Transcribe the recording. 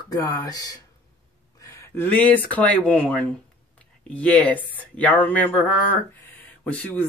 Gosh. Liz Claiborne. Yes. Y'all remember her when she was